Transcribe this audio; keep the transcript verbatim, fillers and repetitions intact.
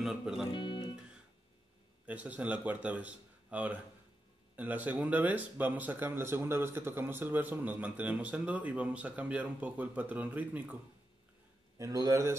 Menor, perdón. Esa es en la cuarta vez. Ahora, en la segunda vez, vamos a cambiar, la segunda vez que tocamos el verso nos mantenemos en do y vamos a cambiar un poco el patrón rítmico. En lugar de